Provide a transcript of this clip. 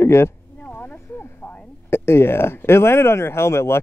You're good. You know, honestly, I'm fine. Yeah. It landed on your helmet, luckily.